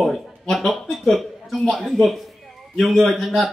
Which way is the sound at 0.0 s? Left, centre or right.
Centre.